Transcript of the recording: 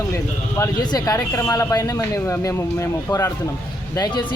లేదు. వాళ్ళు చేసే కార్యక్రమాలపైనే మేము పోరాడుతున్నాం. దయచేసి.